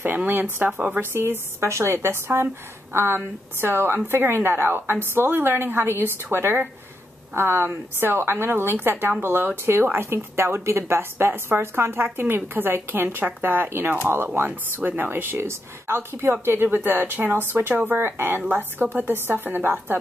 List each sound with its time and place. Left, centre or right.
0.0 s a woman's voice: right
1.6 s a woman's voice: right
14.8 s speech: right